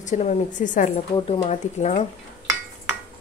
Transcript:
நம்ம மிக்சி சாரில் போட்டு மாற்றிக்கலாம்.